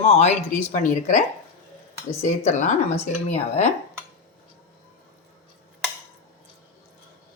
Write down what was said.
Oil grease பண்ணியிருக்கிறேன். இதை சேர்த்துடலாம் நம்ம சேமியாவை.